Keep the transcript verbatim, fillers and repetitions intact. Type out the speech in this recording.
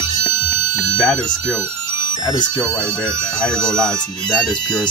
That is skill. That is skill right there. I ain't gonna lie to you. That is pure.